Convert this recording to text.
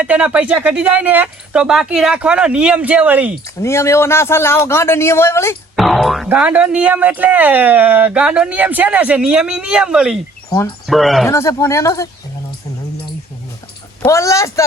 તેના પૈસા ઘટી જાય ને તો બાકી રાખવાનો નિયમ છે વળી. નિયમ એવો ના ચાલે, આવો ગાંડો નિયમ હોય વળી. ગાંડો નિયમ એટલે ગાંડો નિયમ છે ને, છે નિયમ ઈ નિયમ વળી. ફોન એનો છે, ફોન એનો છે, ફોન લાસ.